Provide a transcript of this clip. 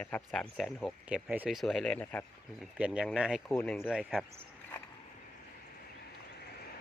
นะครับ360,000เก็บให้สวยๆเลยนะครับเปลี่ยนยางหน้าให้คู่หนึ่งด้วยครับ